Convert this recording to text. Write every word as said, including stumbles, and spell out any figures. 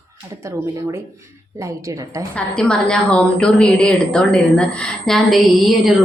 അടുത്ത റൂമിലും കൂടി ലൈറ്റ് ഇടട്ടെ. സത്യം പറഞ്ഞാൽ home tour video എടുത്തോണ്ടിരുന്ന് ഞാൻ ദേ ഈ ഒരു.